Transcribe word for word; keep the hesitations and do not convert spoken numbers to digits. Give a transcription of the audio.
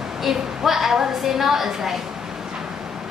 If what I want to say now is like.